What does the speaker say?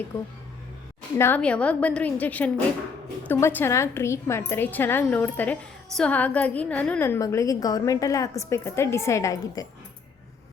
ನಾವು ಯಾವಾಗ ಬಂದರೂ ಇಂಜೆಕ್ಷನ್ಗೆ ತುಂಬ ಚೆನ್ನಾಗಿ ಟ್ರೀಟ್ ಮಾಡ್ತಾರೆ, ಚೆನ್ನಾಗಿ ನೋಡ್ತಾರೆ. ಸೊ ಹಾಗಾಗಿ ನಾನು ನನ್ನ ಮಗಳಿಗೆ ಗೌರ್ಮೆಂಟಲ್ಲೇ ಹಾಕಿಸ್ಬೇಕಂತ ಡಿಸೈಡ್ ಆಗಿದ್ದೆ.